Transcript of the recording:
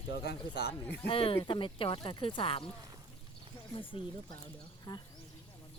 จอกันคือสามนี่ เออถ้าไม่จอดก็คือสาม มันสี่หรือเปล่าเดี๋ยว ฮะ